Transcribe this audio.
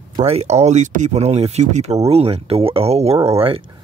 Right? All these people and only a few people ruling the whole world, right?